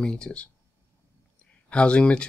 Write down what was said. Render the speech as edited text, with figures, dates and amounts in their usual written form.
Housing material.